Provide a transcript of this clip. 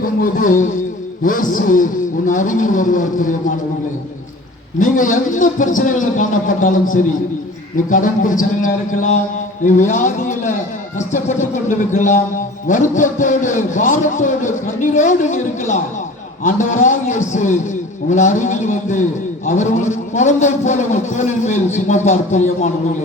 போது இயேசு உன் அருகில் வருவார். பிரியமானவர்களே, நீங்க எந்த பிரச்சனைகள் காணப்பட்டாலும் சரி, நீ கடன் பிரச்சனைகளா இருக்கலாம், நீ வியாதியில கஷ்டப்பட்டு கொண்டிருக்கலாம், வருத்தத்தோடு பாரத்தோடு கண்ணீரோடு நீ இருக்கலாம். ஆண்டவராக இயேசு உங்கள் அருகில் வந்து அவர் உங்கள் குழந்தை போல உங்கள் தோளின் மேல் சுமப்பார். பிரியமானவர்களே.